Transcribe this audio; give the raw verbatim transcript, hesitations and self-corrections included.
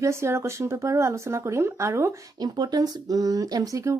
Previous ইয়াৰৰ question পেপাৰো আলোচনা কৰিম আৰু importance M C Q.